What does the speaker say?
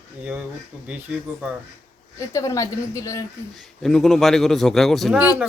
ইয়ে একটু বেশি হইব বা। এই তো আবার মাধ্যমিক দিল আর কি। এমনি কোনো বাড়ি ঘরে ঝগড়া করছে? না। না।